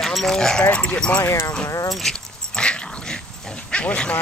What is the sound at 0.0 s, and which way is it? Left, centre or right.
Speech, centre.